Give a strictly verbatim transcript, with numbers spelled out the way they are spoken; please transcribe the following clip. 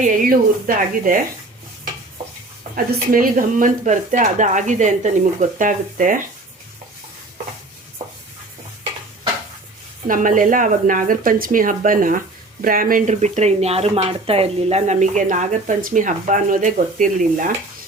ಎಳ್ಳು ಹುರಿದಾಗಿದೆ, ಅದು ಸ್ಮೆಲ್ ಘಮ್ ಅಂತ ಬರುತ್ತೆ, ಅದು ಆಗಿದೆ ಅಂತ ನಿಮಗೆ ಗೊತ್ತಾಗುತ್ತೆ. ನಮ್ಮಲ್ಲೆಲ್ಲ ಅವಾಗ ನಾಗರ ಪಂಚಮಿ ಹಬ್ಬನ ಬ್ರಾಹ್ಮಣರು ಬಿಟ್ಟರೆ ಇನ್ಯಾರೂ ಮಾಡ್ತಾ ಇರಲಿಲ್ಲ. ನಮಗೆ ನಾಗರ ಪಂಚಮಿ ಹಬ್ಬ ಅನ್ನೋದೇ ಗೊತ್ತಿರಲಿಲ್ಲ.